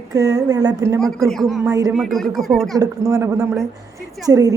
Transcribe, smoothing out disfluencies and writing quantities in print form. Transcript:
വേളാപ്പന്റെ മക്കൾക്കും മൈര മക്കൾക്കൊക്കെ ഫോട്ടോ എടുക്കണമെന്ന് പറഞ്ഞപ്പോൾ നമ്മൾ ചെറിയ.